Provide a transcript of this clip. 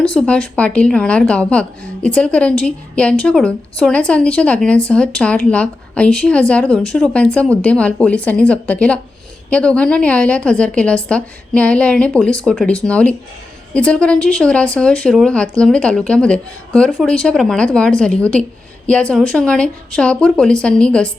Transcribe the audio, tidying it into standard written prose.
सुभाष पाटील, राहणार गावभाग, इचलकरंजी यांच्याकडून सोन्या चांदीच्या दागिन्यांसह 4,80,200 रुपयांचा मुद्देमाल पोलिसांनी जप्त केला. या दोघांना न्यायालयात हजर केलं असता न्यायालयाने पोलीस कोठडी सुनावली. इचलकरंजी शहरासह शिरोळ, हातकणंगले तालुक्यामध्ये घरफोडीच्या प्रमाणात वाढ झाली होती. याच अनुषंगाने शहापूर पोलिसांनी गस्त.